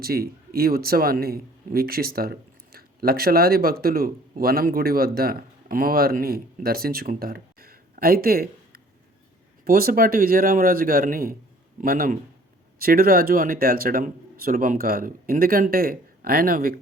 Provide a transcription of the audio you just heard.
ఈ ఉత్సవాన్ని వీక్షిస్తారు. లక్షలాది భక్తులు వనం గుడి వద్ద అమ్మవారిని దర్శించుకుంటారు. అయితే పూసపాటి విజయరామరాజు గారిని మనం చెడు రాజు అని తేల్చడం సులభం కాదు. ఎందుకంటే ఆయన.